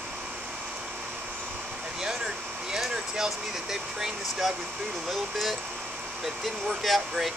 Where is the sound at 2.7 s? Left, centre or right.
Centre.